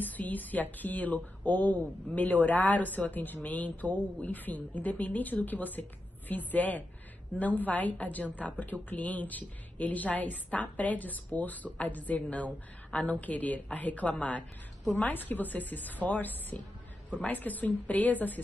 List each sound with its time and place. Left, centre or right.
0.0 s a woman's voice: left